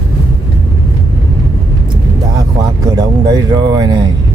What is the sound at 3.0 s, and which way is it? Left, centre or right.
Speech, centre.